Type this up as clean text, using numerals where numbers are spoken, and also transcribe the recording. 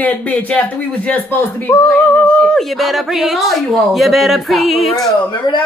That bitch after we was just supposed to be playing and shit. You better preach. All you hoes. You better preach. For real. Remember that?